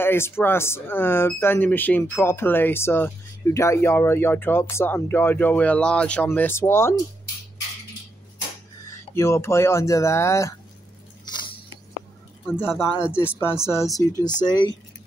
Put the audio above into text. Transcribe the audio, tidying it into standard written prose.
Express vending machine properly, so you get your cup. So I'm going to go with a large on this one. You will put it under there, under that dispenser, as you can see.